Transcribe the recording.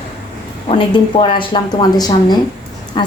অনেকদিন পর আসলাম তোমাদের সামনে।